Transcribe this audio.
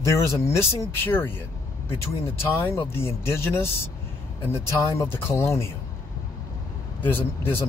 There is a missing period between the time of the indigenous and the time of the colonial. There's a